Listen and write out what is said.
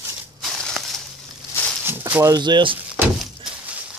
Close this.